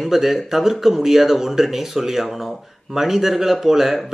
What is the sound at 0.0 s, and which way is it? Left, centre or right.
Speech, centre.